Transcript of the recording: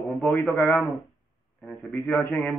Un poquito que hagamos en el servicio de Hashem es